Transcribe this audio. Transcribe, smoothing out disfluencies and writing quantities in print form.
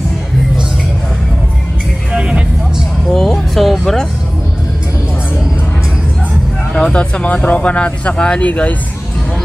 Oo, sobra. Shoutout sa mga tropa natin sa Cali, guys.